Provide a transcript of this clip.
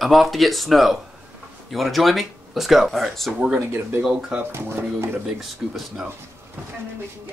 I'm off to get snow. You want to join me? Let's go. All right, so we're going to get a big old cup and we're going to go get a big scoop of snow. And then we can get